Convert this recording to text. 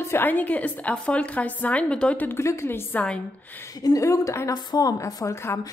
Für einige ist erfolgreich sein bedeutet glücklich sein. In irgendeiner Form Erfolg haben.